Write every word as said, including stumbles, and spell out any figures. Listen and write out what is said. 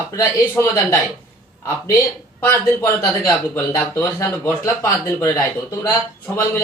আপনারা এই সমাধানটাই আপনি পাঁচ দিন পরে তাদেরকে আপনি বলেন, তোমার সাথে আমরা বসলাম, পাঁচ দিন পরে রায় দেবো, তোমরা সবাই মিলে।